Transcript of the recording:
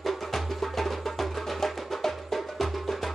(no speech)